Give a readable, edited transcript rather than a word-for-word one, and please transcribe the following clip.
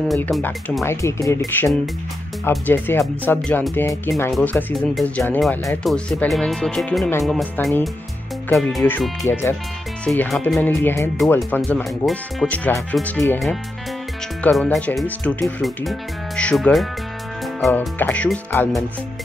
Welcome back to my cakery addiction. अब जैसे हम सब जानते हैं कि मैंगोज़ का सीज़न बस जाने वाला है, तो उससे पहले मैंने सोचा क्यों ना मैंगो मस्तानी का वीडियो शूट किया जाए। सो यहाँ पे मैंने लिया है 2 अल्फांसो मैंगोज़, कुछ ड्राई फ्रूट्स लिए हैं, karonda cherries, tutti frutti, sugar, cashews, almonds.